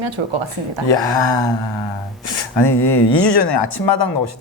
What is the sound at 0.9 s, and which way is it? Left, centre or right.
Speech, left.